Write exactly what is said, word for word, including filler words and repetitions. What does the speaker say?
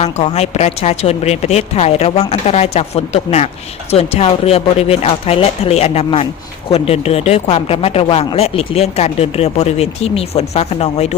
ขอให้ประชาชนบริเวณประเทศไทยระวังอันตรายจากฝนตกหนัก ส่วนชาวเรือบริเวณอ่าวไทยและทะเลอันดามัน ควรเดินเรือด้วยความระมัดระวังและหลีกเลี่ยงการเดินเรือบริเวณที่มีฝนฟ้าคะนองไว้ด้วย